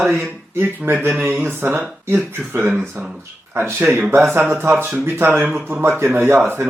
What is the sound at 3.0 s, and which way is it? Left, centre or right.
Speech, centre.